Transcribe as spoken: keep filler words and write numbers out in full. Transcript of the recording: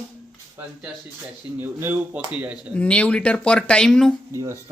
પંચ્યાસી, છ્યાસી, નેવું, નેવું પહોંચી જાય છે. નેવું લીટર પર ટાઈમનું. દિવસ.